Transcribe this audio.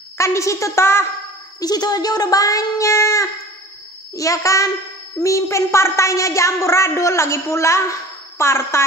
Kan di situ toh, di situ aja udah banyak. Ya kan? Mimpin partainya aja amburadul, lagi pula partai.